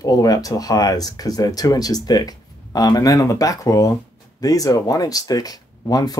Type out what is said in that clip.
all the way up to the highs because they're 2 inches thick. And then on the back wall, these are 1 inch thick, 1 foot.